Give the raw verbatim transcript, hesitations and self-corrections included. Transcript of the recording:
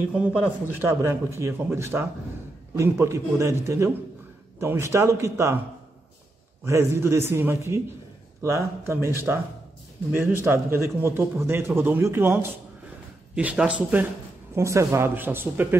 Como o parafuso está branco aqui, é como ele está limpo aqui por dentro, entendeu? Então o estado que está o resíduo desse imã aqui, lá também está no mesmo estado. Quer dizer que o motor por dentro rodou mil quilômetros e está super conservado, está super perfeito.